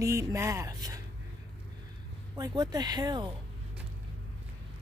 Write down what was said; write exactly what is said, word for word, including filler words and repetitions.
Need math. Like, what the hell?